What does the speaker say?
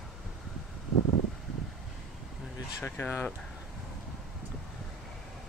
Maybe check out.